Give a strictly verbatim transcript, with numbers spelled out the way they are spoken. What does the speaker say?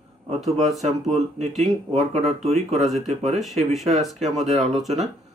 অথবা sample knitting work order তৈরি করা যেতে পারে সে বিষয়ে আজকে আমাদের আলোচনা।